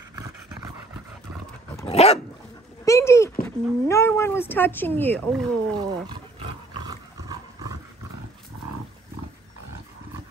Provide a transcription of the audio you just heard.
Bindi, no one was touching you. Oh.